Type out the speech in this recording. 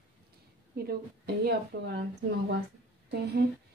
ये आप लोग आराम से मंगवा सकते हैं।